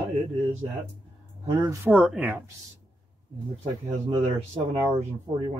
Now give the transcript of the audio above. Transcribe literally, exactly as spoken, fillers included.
It is at one hundred four amps. It looks like it has another seven hours and forty-one.